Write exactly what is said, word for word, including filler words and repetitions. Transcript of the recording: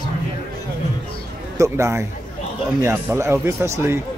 Tượng đài của âm nhạc đó là Elvis Presley.